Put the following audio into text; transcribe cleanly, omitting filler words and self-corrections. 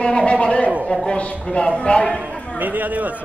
の方までお越しください。メディアでは。